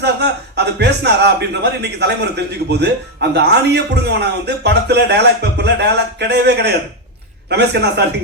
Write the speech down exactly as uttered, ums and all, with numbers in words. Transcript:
Sir தான் அதை பேசினாரா அப்படின்ற மாதிரி இன்னைக்கு தலைமுறை தெரிஞ்சுக்க போகுது. அந்த ஆணியே புடுங்க வேணாம் வந்து படத்துல டயலாக் பேப்பர்ல டயலாக் கிடையவே கிடையாது. ரமேஷ் கண்ணா சார்.